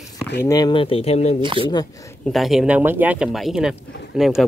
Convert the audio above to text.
Thì anh em tùy thêm anh em chuyển thôi. Hiện tại thì em đang bán giá 170 nha anh em. Anh em cần.